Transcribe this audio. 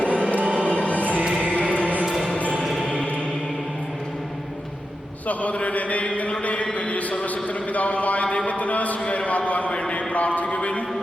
സഹോദരരെയും നിങ്ങളുടെയും ബലി സർവശക്തനും പിതാവുമായ ദൈവത്തിന് സ്വീകാര്യമാക്കുവാൻ വേണ്ടി പ്രാർത്ഥിക്കുവിൻ.